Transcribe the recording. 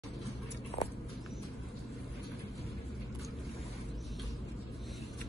(no speech)